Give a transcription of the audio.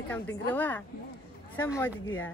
ᱞᱮᱠᱟᱢ ᱰᱤᱝᱜᱽᱨᱟᱹᱣᱟ ᱥᱮ ᱢᱚᱡᱽ ᱜᱮᱭᱟ?